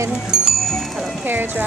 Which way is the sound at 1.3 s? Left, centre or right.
Right.